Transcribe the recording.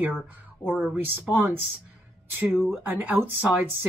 Or a response to an outside